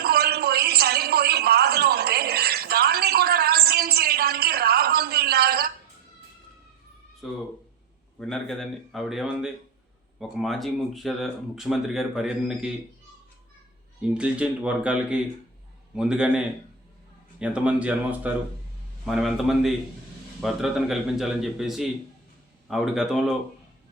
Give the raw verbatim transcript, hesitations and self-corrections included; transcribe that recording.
కోల్పోయి చనిపోయి బాధలో ఉంటే దాన్ని కూడా రాజకీయం చేయడానికి రాబందుల్లాగా. సో విన్నారు కదండి, ఆవిడ ఏమంది, ఒక మాజీ ముఖ్య ముఖ్యమంత్రి గారి పర్యటనకి ఇంటెలిజెంట్ వర్గాలకి ముందుగానే ఎంతమంది జనం వస్తారు, మనం ఎంతమంది భద్రతను కల్పించాలని చెప్పేసి ఆవిడ గతంలో.